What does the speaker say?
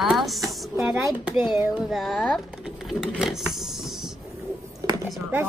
That I build up. Yes. These are